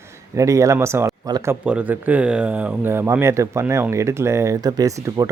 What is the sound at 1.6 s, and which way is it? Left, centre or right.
Speech, centre.